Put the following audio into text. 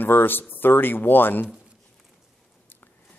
Verse 31.